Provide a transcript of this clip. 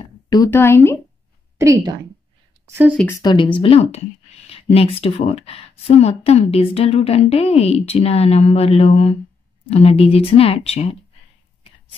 2తో అయింది, 3తో అయింది. సో 6తో డివిజిబుల్ అవుతుంది. నెక్స్ట్ 4. సో మొత్తం డిజిటల్ రూట్ అంటే ఇచ్చిన నంబర్లో ఉన్న డిజిట్స్ని యాడ్ చేయాలి.